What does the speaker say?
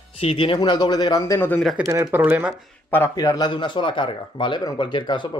Si tienes una al doble de grande no tendrías que tener problemas para aspirarla de una sola carga, ¿vale? Pero en cualquier caso, pues